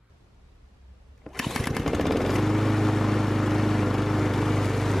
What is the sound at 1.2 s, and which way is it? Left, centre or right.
Lawn mower, centre.